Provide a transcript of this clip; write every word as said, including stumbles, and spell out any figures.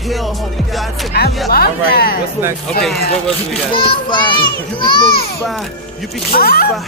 Hill, holy God, take I love All right, that. What's next? Okay, what else we got? You be glorified, you be glorified, you be glorified.